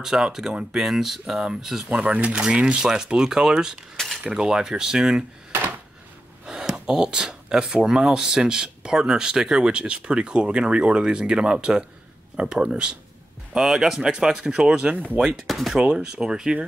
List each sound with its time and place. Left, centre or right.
0.0 s speech: centre
1.9 s speech: centre
2.4 s speech: centre
3.9 s cutlery: centre
4.3 s speech: centre
6.4 s speech: centre
15.2 s speech: centre
16.2 s speech: centre